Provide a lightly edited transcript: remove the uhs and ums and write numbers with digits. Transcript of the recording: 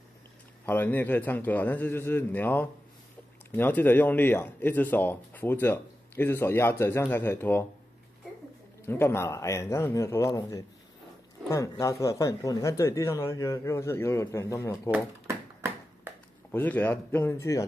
好了，你也可以唱歌啊，但是就是你要记得用力啊，一只手扶着，一只手压着，这样才可以脱。你干嘛啊？哎呀，你这样子没有脱到东西。快点拉出来，快点脱！你看这里地上都是肉是油油的，你都没有脱，不是给它用进去啊。